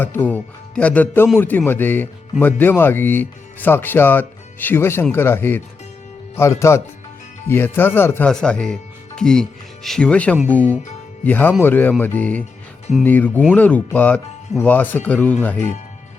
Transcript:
पाहतो त्या दत्तमूर्तीमध्ये मध्यभागी साक्षात शिवशंकर आहेत. अर्थात याचाच अर्थ असा आहे की शिवशंभू ह्या मोरव्यामध्ये निर्गुण रूपात वास करून आहेत.